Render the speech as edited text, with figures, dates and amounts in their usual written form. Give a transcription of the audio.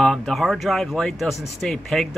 The hard drive light doesn't stay pegged